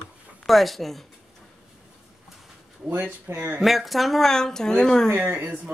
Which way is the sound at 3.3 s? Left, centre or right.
Right.